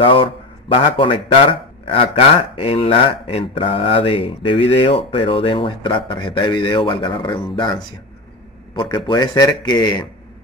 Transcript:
Vas a conectar acá en la entrada de video, pero de nuestra tarjeta de video, valga la redundancia, porque puede ser que